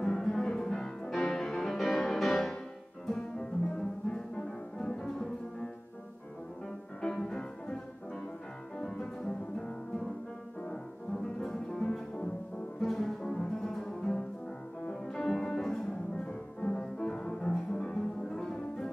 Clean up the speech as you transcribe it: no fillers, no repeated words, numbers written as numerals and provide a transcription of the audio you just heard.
(no speech)